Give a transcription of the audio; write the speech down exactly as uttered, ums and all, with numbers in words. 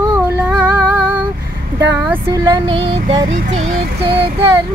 దాసులని దరి చేర్చే ధర్మ.